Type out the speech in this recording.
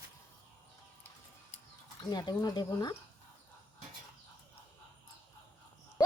আমি এতগুলো দেবো না।